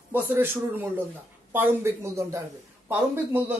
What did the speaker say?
বছরের শুরুর মূলধনটা, প্রারম্ভিক মূলধনটা আসবে। প্রারম্ভিক মূলধন।